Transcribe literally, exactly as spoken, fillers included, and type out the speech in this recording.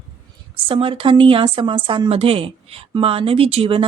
समर्थांनी या समासांमध्ये मानवी जीवना.